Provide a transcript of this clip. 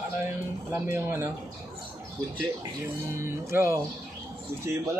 Alam mo yung ano? Butche. Yung, oo. Butche yung balat.